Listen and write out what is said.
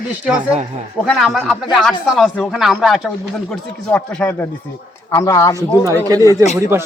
বৃষ্টি হচ্ছে ওখানে আমরা আপনাদের 8 সাল হচ্ছে, ওখানে আমরা একটা উদ্বোধন করছি, কিছু অর্থ সহায়তা দিচ্ছি আমরা। শুধু না, এখানে এই যে হরিপাশা।